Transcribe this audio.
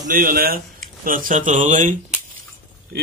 नहीं बनाया तो अच्छा तो होगा ही।